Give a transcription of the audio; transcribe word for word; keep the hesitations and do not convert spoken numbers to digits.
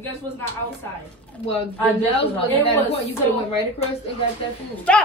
Guess what's not outside? Well, the nails wasn't that important. You could have went right across and got that food. Stop.